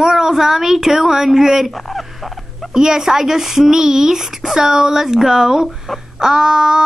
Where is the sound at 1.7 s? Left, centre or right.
Centre.